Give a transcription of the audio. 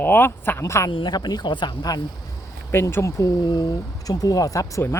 3,000นะครับ อันนี้ขอ3,000เป็นชมพูชมพูห่อซับสวยมาก